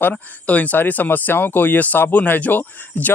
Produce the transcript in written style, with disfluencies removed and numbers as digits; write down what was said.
पर, तो इन सारी समस्याओं को ये साबुन है जो जड़।